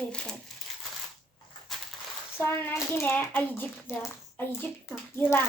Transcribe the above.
Sonra yine ayıcıklı. Ayıcık mı? Yılan.